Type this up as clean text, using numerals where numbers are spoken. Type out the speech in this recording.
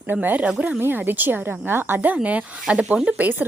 நம்ம ரகுராமே அதிர்ச்சி ஆகிறாங்க. அதானே அந்த பொண்ணு பேசுறது.